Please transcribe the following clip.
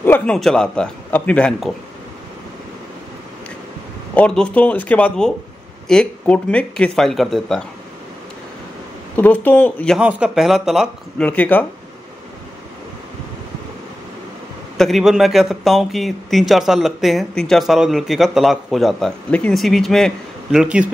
लखनऊ चला आता है अपनी बहन को। और दोस्तों इसके बाद वो एक कोर्ट में केस फाइल कर देता है। तो दोस्तों यहाँ उसका पहला तलाक लड़के का तकरीबन मैं कह सकता हूँ कि 3-4 साल लगते हैं, 3-4 साल बाद लड़के का तलाक हो जाता है। लेकिन इसी बीच में लड़की उस पर